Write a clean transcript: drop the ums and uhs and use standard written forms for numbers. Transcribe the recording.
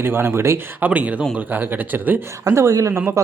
தெளிவான விடை அப்படிங்கிறது உங்களுக்காக கிடைச்சிருது. அந்த வகையில் நம்ம.